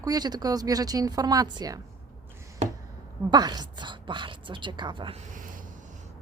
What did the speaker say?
Tylko zbierzecie informacje. Bardzo, bardzo ciekawe.